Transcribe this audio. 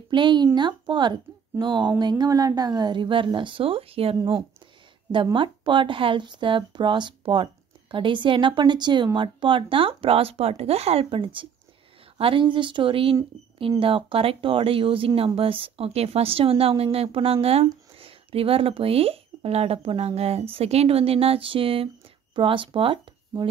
Play in a park? No. அவங்க எங்கே விளாண்டாங்க? ரிவரில். So here no. The mud pot helps the brass pot. கடைசியாக என்ன பண்ணுச்சு? மட் பாட் தான் ப்ராஸ் பாட்டுக்கு ஹெல்ப் பண்ணுச்சு. Arrange the story in the correct order using numbers. Okay, first வந்து அவங்க எங்கே போனாங்க? ரிவரில் போய் விளையாட போனாங்க. செகண்ட் வந்து என்னாச்சு? ப்ராஸ் பாட்.